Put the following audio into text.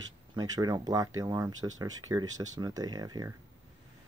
Make sure we don't block the alarm system or security system that they have here.